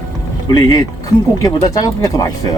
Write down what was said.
원래 이게 큰 꽃게보다 작은 꽃게가 더 맛있어요.